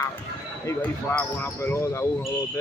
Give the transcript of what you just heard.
Ahí va con la pelota, 1, 2, 3.